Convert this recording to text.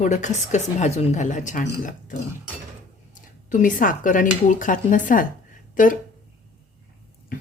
थोडं खसखस भाजून घाला, छान लागतं. तुम्ही साखर आणि गूळ खात नसाल तर.